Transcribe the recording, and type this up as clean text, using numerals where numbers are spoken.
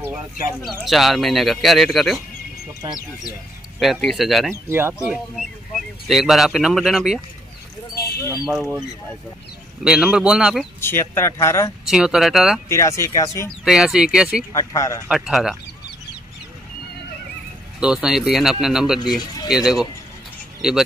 4 महीने का। क्या रेट कर रहे हो? 35,000। 35,000 है। ये आपकी है? तो एक बार आपके नंबर देना भैया। नंबर वो भैया नंबर बोलना आपके। 7618 7618 8381 8381 18 18। दोस्तों ये भैया ने अपने नंबर दिए। ये देखो ये।